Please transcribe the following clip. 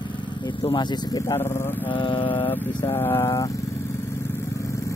Itu masih sekitar bisa.